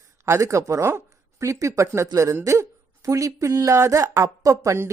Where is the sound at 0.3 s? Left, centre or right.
Right.